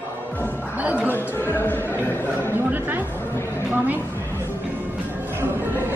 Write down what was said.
But it's good. You want to try? For me?